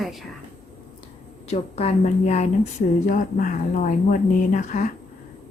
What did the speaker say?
ค่ะ จบการบรรยายหนังสือยอดมหาลอยงวดนี้นะคะ